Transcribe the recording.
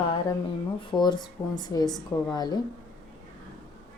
కారం ఏమో 4 స్పూన్స్ వేసుకోవాలి.